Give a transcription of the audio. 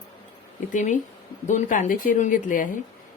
इथे मी 2 कांदे चिरून घेतले आहे.